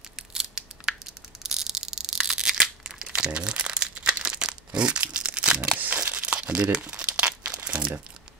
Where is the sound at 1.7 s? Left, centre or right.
Centre.